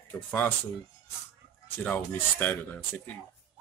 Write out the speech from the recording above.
Que eu faço, tirar o mistério, né? Eu sempre.